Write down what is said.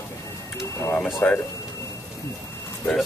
I'm excited. Very.